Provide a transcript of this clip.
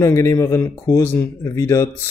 Unangenehmeren Kursen wieder.